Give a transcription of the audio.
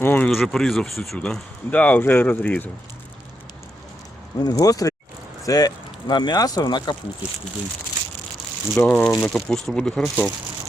О, він вже порізав всю цю, да? Да, вже розрізав. Він гострий. Це на м'ясо, на капусточку. Да, на капусту буде хорошо.